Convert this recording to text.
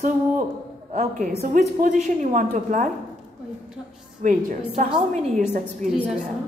So, okay, so which position you want to apply? Waiters. Waiter. So how many years experience do you have?